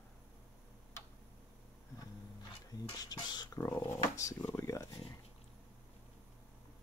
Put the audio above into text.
And page to scroll. Let's see what we got here.